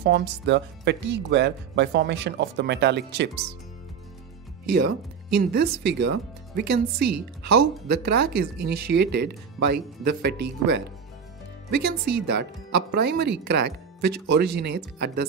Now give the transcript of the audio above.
Forms the fatigue wear by formation of the metallic chips. Here in this figure, we can see how the crack is initiated by the fatigue wear. We can see that a primary crack which originates at the